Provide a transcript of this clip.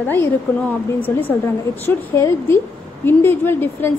தான் இருக்கணும் அப்படின்னு சொல்லி சொல்கிறாங்க. It should help the individual difference.